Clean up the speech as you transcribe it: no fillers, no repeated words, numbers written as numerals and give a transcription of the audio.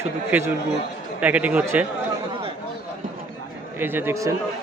শুধু খেজুর গুড় প্যাকেটিং হচ্ছে, এই যে দেখছেন।